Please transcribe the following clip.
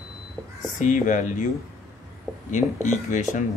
C value in equation.